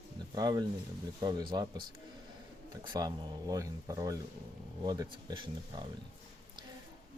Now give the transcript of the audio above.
Неправильний, обліковий запис. Так само логін, пароль вводиться, пише неправильний.